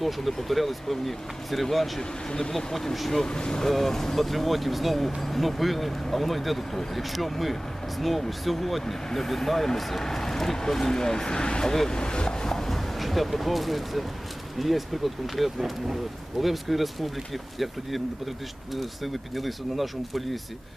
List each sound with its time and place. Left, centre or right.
0.4 s speech: centre
2.0 s speech: left
2.5 s speech: centre
3.2 s speech: left
3.7 s speech: centre
4.2 s speech: centre
10.0 s speech: centre
12.5 s a sound: centre
13.0 s speech: centre